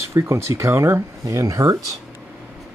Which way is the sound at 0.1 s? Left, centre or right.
Right.